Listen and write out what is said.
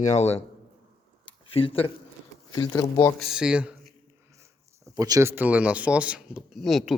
Поміняли фільтр в боксі, почистили насос. Ну, тут.